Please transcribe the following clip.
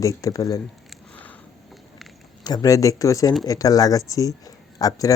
দেখতে পেলেন। আপনারা দেখতে পাচ্ছেন এটা লাগাচ্ছি। আপনারা।